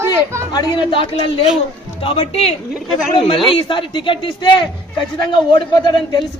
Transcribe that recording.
అడిగిన దాఖలాలు లేవు. కాబట్టి ఇప్పుడు మళ్ళీ ఈసారి టికెట్ ఇస్తే ఖచ్చితంగా ఓడిపోతాడని తెలుసు.